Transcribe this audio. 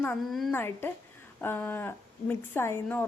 നന്നായിട്ട് മിക്സായിന്ന്.